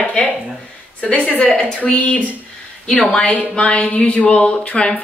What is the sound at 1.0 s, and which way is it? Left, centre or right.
A woman's voice, left.